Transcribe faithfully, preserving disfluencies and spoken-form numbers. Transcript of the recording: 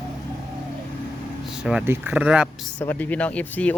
สวัสดีครับ สวัสดีพี่น้อง FC.